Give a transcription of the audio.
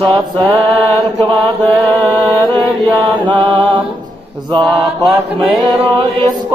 Церква дерев'яна, запах миру і.